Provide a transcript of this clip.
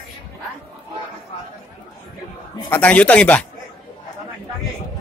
4 juta nggih, Mbah?